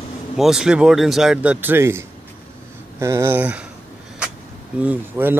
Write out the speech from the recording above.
Mostly bird inside the tree. When